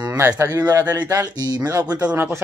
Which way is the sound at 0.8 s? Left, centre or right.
Right.